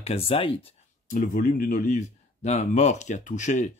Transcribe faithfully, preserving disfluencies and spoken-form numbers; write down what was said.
Kazaït, le volume d'une olive d'un mort qui a touché.